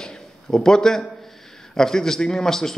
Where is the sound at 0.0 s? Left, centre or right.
Centre.